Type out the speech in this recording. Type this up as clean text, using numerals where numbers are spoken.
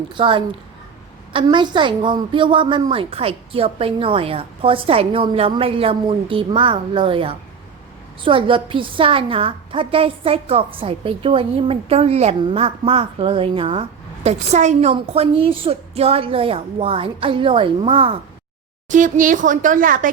กัน อันไม่ใส่นมพี่ว่ามันเหมือนไข่เจียวไปหน่อยอะพอใส่นมแล้วมันละมุนดีมากเลยอะ ส่วนรสพิซซ่านะ ถ้าได้ไส้กรอกใส่ไปด้วยนี่มันต้องแหลมมากๆเลยนะ แต่ไส้นมข้นนี่สุดยอดเลยอะหวานอร่อยมาก คลิปนี้คงต้องลาไป